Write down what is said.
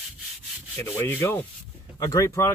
And away you go. A great product.